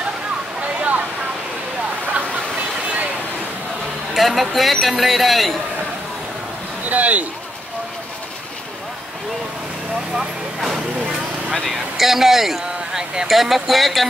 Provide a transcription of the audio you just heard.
Kem móc quế, kem ly đây. Đây. Kem đây. Kem móc quế, kem.